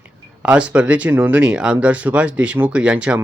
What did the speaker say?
आज स्पर्धेची नोंदणी आमदार सुभाष देशमुख यांच्या.